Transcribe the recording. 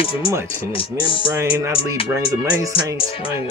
Moving much in this membrane. I leave brains of mains hang swing.